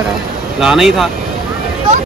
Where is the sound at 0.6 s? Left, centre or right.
Centre.